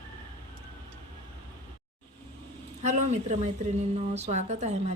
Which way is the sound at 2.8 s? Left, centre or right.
Right.